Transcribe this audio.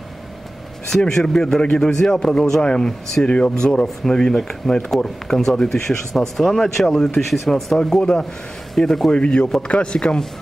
Всем щербет, дорогие друзья! Продолжаем серию обзоров новинок Nitecore конца 2016 начала 2017 года. И такое видео подкастиком.